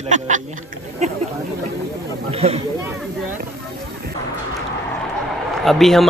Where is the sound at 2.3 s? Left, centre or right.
Right.